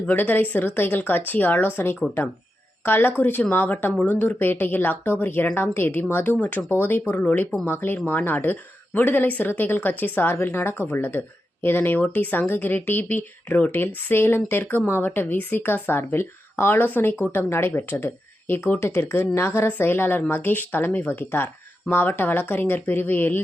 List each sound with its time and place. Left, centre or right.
0.1 s speech: left
19.6 s speech: left